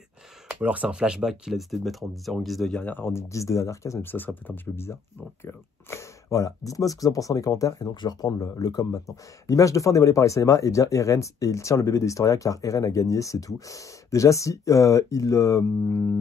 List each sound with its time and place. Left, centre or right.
0.6 s speech: centre
2.7 s speech: centre
3.1 s speech: left
4.0 s speech: left
7.9 s speech: left